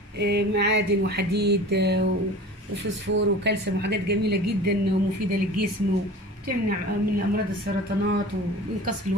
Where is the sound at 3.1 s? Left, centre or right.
Right.